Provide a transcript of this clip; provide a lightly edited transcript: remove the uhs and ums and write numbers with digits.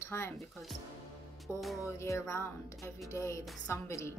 Time, because all year round, every day, there's somebody.